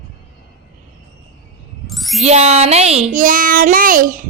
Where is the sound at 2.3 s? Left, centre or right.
Right.